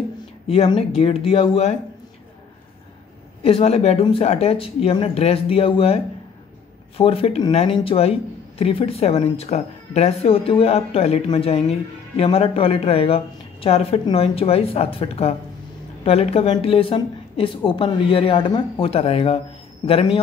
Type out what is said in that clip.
ये हमने गेट दिया हुआ है। इस वाले बेडरूम से अटैच ये हमने ड्रेस दिया हुआ है 4 feet 9 inch by 3 feet 7 inch का। ड्रेस से होते हुए आप टॉयलेट में जाएंगे। ये हमारा टॉयलेट रहेगा 4 feet 9 inch by 7 feet का। टॉयलेट का वेंटिलेशन इस open rear yard में होता रहेगा। गर्मियों।